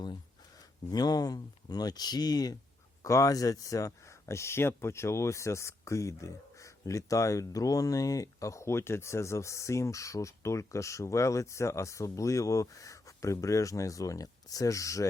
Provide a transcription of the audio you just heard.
Днем, вночі, казяться, а ще почалося скиди. Літають дрони, охотяться за всім, що тільки шевелиться, особливо в прибережній зоні. Це жесть.